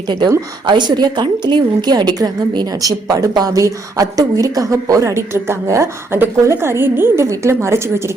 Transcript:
விட்டதும் ஐஸ்வர்யா கண்ணிலே ஓங்கி அடிக்கிறாங்க மீனாட்சி. படுபாவி, அத்தை உயிருக்காக போராடிட்டு இருக்காங்க, அந்த கொலைக்காரியை நீ இந்த வீட்டுல மறைச்சு வச்சிருக்க.